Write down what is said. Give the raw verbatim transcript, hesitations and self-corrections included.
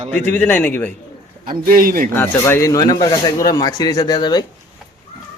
পৃথিবীতে নাই নাকি ভাই? আমি দেই নাই কোনো। আচ্ছা ভাই, এই নয় নাম্বার কাছে একজোড়া মাক্সি রেসা দেওয়া যাবে?